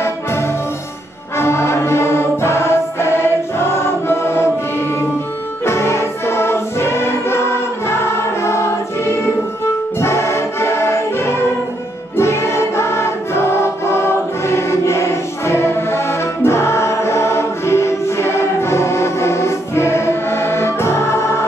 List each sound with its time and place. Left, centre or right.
0.0 s music: left